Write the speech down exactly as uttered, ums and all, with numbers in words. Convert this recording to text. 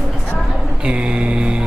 And